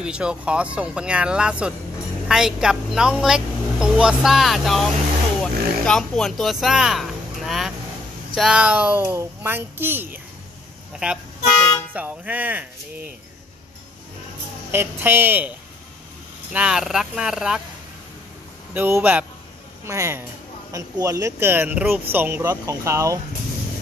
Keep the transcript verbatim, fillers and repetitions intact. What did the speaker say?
วีโชว์ขอส่งผลงานล่าสุดให้กับน้องเล็กตัวซ่าจอมป่วนจอมป่วนตัวซ่านะ เจ้ามังกี้ นะครับหนึ่งสองห้านี่ เท่ๆน่ารักน่ารัก ดูแบบ แหมมันกวนเหลือเกินรูปทรงรถของเขา